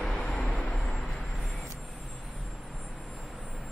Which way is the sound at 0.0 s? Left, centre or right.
Centre.